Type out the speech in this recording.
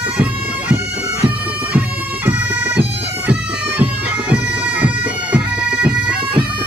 (no speech)